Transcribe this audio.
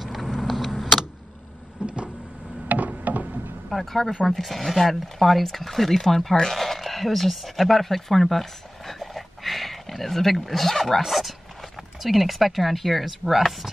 Bought a car before and fixed it with my dad. The body was completely falling apart. It was just, I bought it for like 400 bucks. And it's a big, it's just rust. So we can expect around here is rust.